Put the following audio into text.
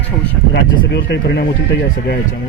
होऊ शकतात. राज्यसभेवर काही परिणाम होतील का या सगळ्या ह्याच्यामुळे?